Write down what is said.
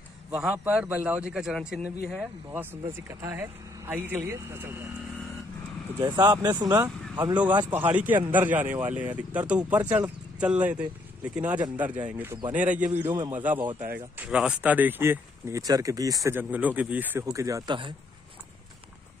वहाँ पर बलदाऊ जी का चरण चिन्ह भी है। बहुत सुंदर सी कथा है, आइए चलिए दर्शन करते हैं। तो जैसा आपने सुना, हम लोग आज पहाड़ी के अंदर जाने वाले हैं। अधिकतर तो ऊपर चल रहे थे, लेकिन आज अंदर जाएंगे। तो बने रहिए वीडियो में, मजा बहुत आएगा। रास्ता देखिए, नेचर के बीच से, जंगलों के बीच से होके जाता है।